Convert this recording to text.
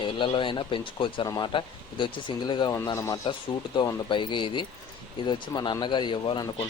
ఇళ్లలో అయినా పెంచుకోవచ్చు అనమాట. ఇది వచ్చి సింగిల్గా ఉందన్నమాట, సూట్తో ఉంది. పైగా ఇది వచ్చి మా నాన్నగారు ఇవ్వాలనుకుంటున్నారు.